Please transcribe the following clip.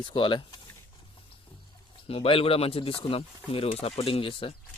తీసుకోవాలి. మొబైల్ కూడా మంచిది తీసుకుందాం మీరు సపోర్టింగ్ చేస్తే.